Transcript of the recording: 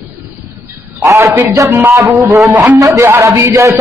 और फिर जब महबूब हो मोहम्मद अरबी जैसा।